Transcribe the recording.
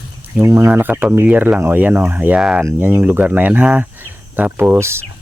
Yung mga nakapamilyar lang, oh, yan oh, ayan, yan yung lugar na yan ha. Tapos,